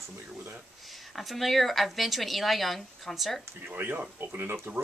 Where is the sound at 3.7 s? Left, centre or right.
Right.